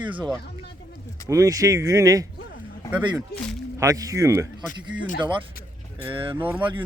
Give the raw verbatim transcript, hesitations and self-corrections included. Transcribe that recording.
Yüz olan. Bunun şey yünü ne? Bebe yün. Hakiki yün mü? Hakiki yün de var. Ee, normal yün.